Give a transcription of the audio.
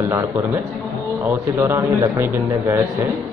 बल्लारपुर में, और उसी दौरान ये लकड़ी बीनने गए थे।